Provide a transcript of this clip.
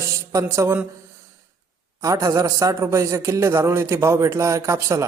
55, 8060 रुपयाच्या किल्ले धारोळ येथे भाव भेटला आहे कापसाला.